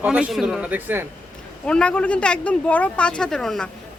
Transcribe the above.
অনেক সুন্দর। ওড়না দেখছেন? ওড়নাগুলো কিন্তু একদম বড় 5 হাতের ওড়না।